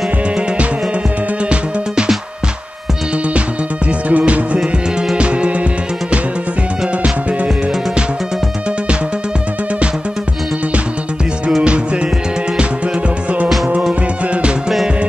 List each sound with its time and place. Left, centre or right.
1.4 s music: right
3.3 s music: right
4.6 s music: centre
7.0 s music: right
11.6 s music: right